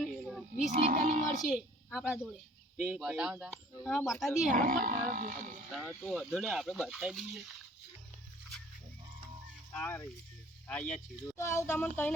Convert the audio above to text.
20 લીટરની મળશે આપણા જોડે. તે બતાવો તા. હા, બતાવી દઈએ, હેડો પણ. બતાવો તો વાંધો નહીં, આપણે બતાવી દઈએ. આ રહી છે. આ અહીંયા છેડો. તો આવું તમને કઈ.